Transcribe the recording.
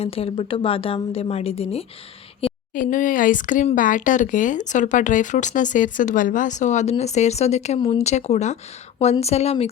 ಅಂತ ಹೇಳ್ಬಿಟ್ಟು ಬಾದಾಮ್ದೇ ಮಾಡಿದ್ದೀನಿ. ಇನ್ನು ಈ ಐಸ್ ಕ್ರೀಮ್ ಬ್ಯಾಟರ್ಗೆ ಸ್ವಲ್ಪ ಡ್ರೈ ಫ್ರೂಟ್ಸ್ನ ಸೇರಿಸಿದ್ವಲ್ವ, ಸೊ ಅದನ್ನು ಸೇರಿಸೋದಕ್ಕೆ ಮುಂಚೆ ಕೂಡ ಒಂದು ಸಲ.